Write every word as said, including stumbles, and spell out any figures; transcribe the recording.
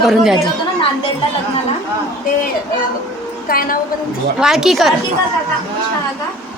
करून द्यायचं. गेलो होतो ना नांदेडला लग्नाला, ते अं, काय नाव होतं त्यांचं? वाळकीकर. वाळकीकर काका, कृष्णा काका.